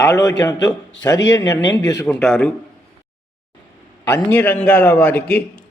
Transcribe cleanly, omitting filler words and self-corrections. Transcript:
ఆలోచనతో సరియైన నిర్ణయం తీసుకుంటారు. అన్ని రంగాల వారికి.